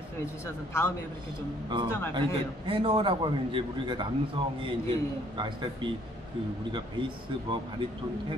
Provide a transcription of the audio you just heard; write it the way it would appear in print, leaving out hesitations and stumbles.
말씀해 주셔서 다음에 그렇게 좀 수정할까 해요. 아니, 그러니까 테너라고 하면 이제 우리가 남성의 이제 아시다시피 그 우리가 베이스, 뭐 바리톤, 테너.